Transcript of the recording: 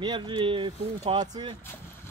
Mergi tu în față.